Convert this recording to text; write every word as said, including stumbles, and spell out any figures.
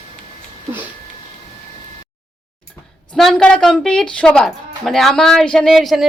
স্নান করা কমপ্লিট সবার, মানে আমার, ঈশানের, ঈশানের।